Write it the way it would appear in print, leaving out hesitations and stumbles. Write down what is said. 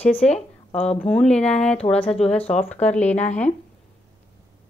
अच्छे से भून लेना है, थोड़ा सा जो है सॉफ्ट कर लेना है।